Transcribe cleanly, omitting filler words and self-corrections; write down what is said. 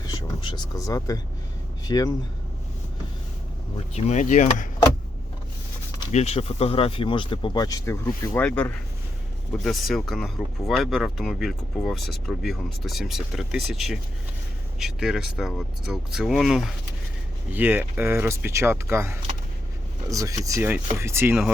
Що вам ще сказати? Фен, мультимедіа. Більше фотографій можете побачити в групі Viber. Буде ссылка на групу Viber. Автомобіль купувався з пробігом 173 тисячі 400 от з аукціону. Є розпечатка з офіційного.